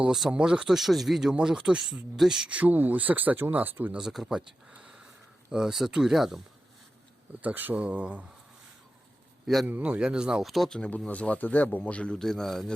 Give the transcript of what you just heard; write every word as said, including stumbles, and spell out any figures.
Голоса, може, хтось щось відео, може, хтось десь чув. Це, кстати, у нас тут на Закарпатті. Е, Це тут рядом. Так що я, ну, я не знав, хто то, не буду називати де, бо може людина не.